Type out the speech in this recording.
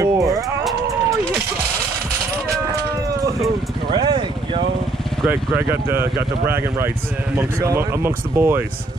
Oh, yes. Yo, Greg, yo. Greg got the bragging rights amongst the boys.